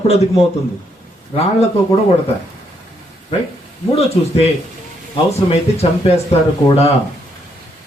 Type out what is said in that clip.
అధికమవుతుంది, రాళ్లతో కూడా కొడతారు, రైట్? మూడో చూస్తే అవసరమైతే చంపేస్తారు కూడా.